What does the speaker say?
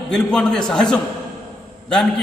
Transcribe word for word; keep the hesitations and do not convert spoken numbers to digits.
గెలుపు అన్నది సహజం. దానికి.